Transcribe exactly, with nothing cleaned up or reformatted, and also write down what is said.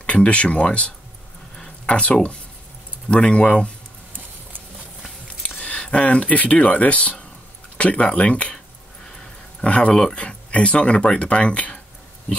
Condition wise at all. Running well. And if you do like this, click that link and have a look. It's not gonna break the bank. You